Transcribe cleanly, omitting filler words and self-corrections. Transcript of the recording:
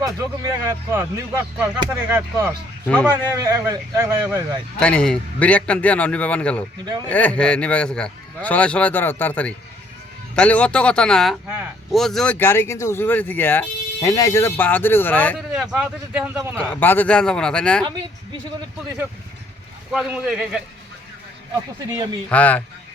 যোগ মিয়া ঘাট কস, নিউ ঘাট কস, কাছারি ঘাট কস, সবাই নিয়ে আমি একলাই একলাই একলাই যাই। তাই নাকি? বিড়ি একটান দিয়া না নিবা বান গেল। এ হে নিবা গেছে গা। সলাই সলাই ধরো তাড়াতাড়ি। তাহলে অত কথা না। হ্যাঁ। ও যে ওই গাড়ি কিন্তু হুজুর বাড়ি থেকে হেনে এসে যে বাহাদুরি করে। বাহাদুরি দেখান যাবো না। বাহাদুরি দেখান যাবো না, তাই না? আমি বিশেষ করে পুলিশে কদিন মধ্যে অপস্থিতি আমি। হ্যাঁ।